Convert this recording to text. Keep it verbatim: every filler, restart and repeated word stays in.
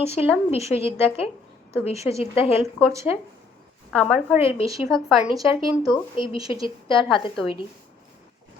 নিয়েছিলাম বিশ্বজিৎদাকে, তো বিশ্বজিৎদা হেল্প করছে। আমার ঘরের বেশিরভাগ ফার্নিচার কিন্তু এই বিশ্বজিৎদার হাতে তৈরি।